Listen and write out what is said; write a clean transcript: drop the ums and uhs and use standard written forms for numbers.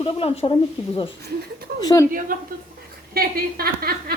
ছোটগুলো শরমের কি বুঝোস? শোন।